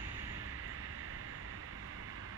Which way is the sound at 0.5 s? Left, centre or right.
Right.